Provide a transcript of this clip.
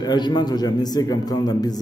Ercüment Hocam Instagram kanalından bizi